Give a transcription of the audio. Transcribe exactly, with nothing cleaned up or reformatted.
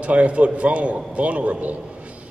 Entire foot vulnerable.